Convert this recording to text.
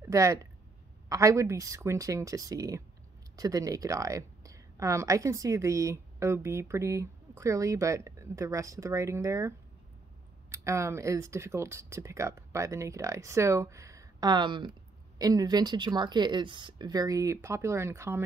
That I would be squinting to see to the naked eye. I can see the OB pretty clearly, but the rest of the writing there is difficult to pick up by the naked eye. So in the vintage market, it's very popular and common.